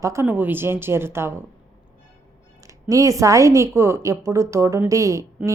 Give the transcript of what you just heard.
తప్పక నువ్వు విజయం చేరుతావు. నీ సాయి నీకు ఎప్పుడూ తోడుండి నీ.